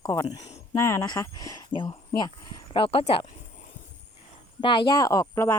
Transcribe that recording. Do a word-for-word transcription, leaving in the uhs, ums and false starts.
ก่อนหน้านะคะ เดี๋ยวเนี่ยเราก็จะ ดายหญ้าออกระวัง